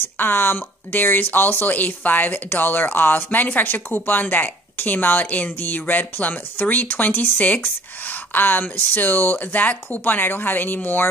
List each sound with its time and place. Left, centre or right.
0.2 s speech: left